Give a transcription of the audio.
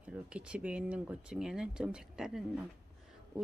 이렇게 집에 있는 것 중에는 좀 색다른.